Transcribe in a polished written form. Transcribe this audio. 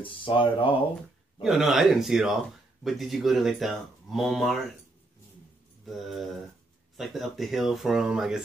Saw it all. No, I didn't see it all. But did you go to like the Montmartre? It's like the up the hill from, I guess,